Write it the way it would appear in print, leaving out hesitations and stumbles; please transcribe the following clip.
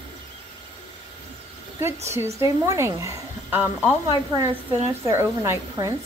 Good Tuesday morning. All my printers finished their overnight prints.